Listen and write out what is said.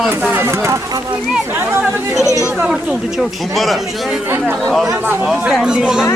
Kurtuldu çok şükür. Kumbara. Ben de.